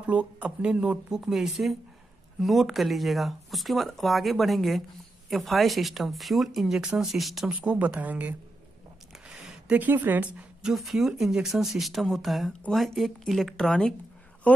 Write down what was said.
लोग अपने नोटबुक में इसे नोट कर लीजिएगा। उसके बाद अब आगे बढ़ेंगे, FI system, fuel injection systems को बताएंगे। देखिए फ्रेंड्स, जो fuel injection system होता है वह एक इलेक्ट्रॉनिक और